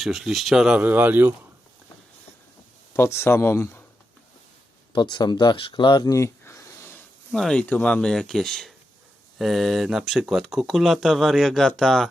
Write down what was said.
Już liściora wywalił pod sam dach szklarni. No i tu mamy jakieś na przykład kukulata variegata.